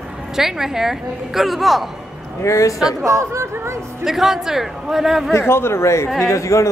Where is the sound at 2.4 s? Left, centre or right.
Left.